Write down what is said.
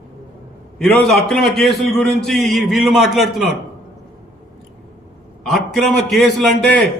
ఈరోజు అక్రమ కేసుల గురించి వీళ్ళు మాట్లాడుతున్నారు. అక్రమ కేసులు అంటే